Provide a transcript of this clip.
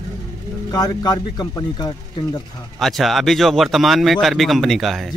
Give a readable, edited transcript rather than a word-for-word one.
Karbi company का tender था। अच्छा, अभी जो वर्तमान में कार्बी कंपनी का है।